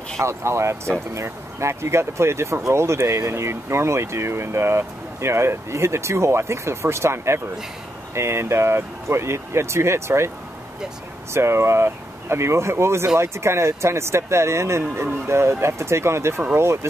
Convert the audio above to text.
I'll add something there. Mac, you got to play a different role today than you normally do, and you hit the two-hole, I think, for the first time ever. And you had two hits, right? Yes, sir. So, I mean, what was it like to kind of step that in and have to take on a different role at this